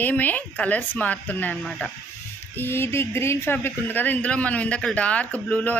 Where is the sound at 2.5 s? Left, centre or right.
Left.